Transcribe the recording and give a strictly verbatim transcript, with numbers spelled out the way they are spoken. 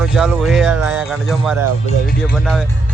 ચાલુ છે અને અહીંયા કણે જો મારે બધા વિડીયો બનાવે.